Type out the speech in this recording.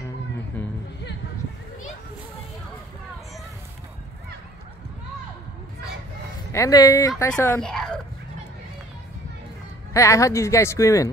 Andy, Tyson. Hey, I heard you guys screaming.